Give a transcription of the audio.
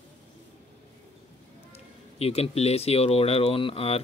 You can place your order on our